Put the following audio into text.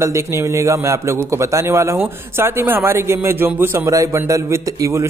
देखने मिलेगा, मैं आप लोगों को बताने वाला हूं। साथ ही में हमारे गेम में zombie samurai bundle with.